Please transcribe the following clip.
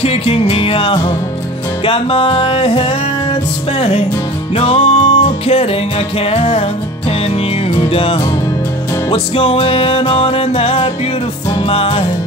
Kicking me out, got my head spinning, no kidding, I can't pin you down. What's going on in that beautiful mind?